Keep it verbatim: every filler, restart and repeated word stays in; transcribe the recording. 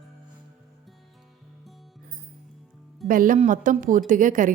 బెల్లం మొత్తం పూర్తిగా కరిగి.